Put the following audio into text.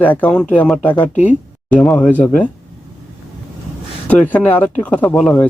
অ্যাকাউন্টে আমার টাকাটি জমা হয়ে যাবে। তো এখানে আরেকটি কথা বলা হয়েছে।